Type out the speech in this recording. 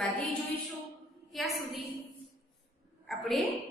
સ્વાધ્યાય જોઈશું. ત્યાં સુધી આપણે.